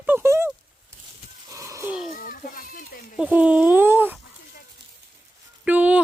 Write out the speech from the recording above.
โอ้โห ดู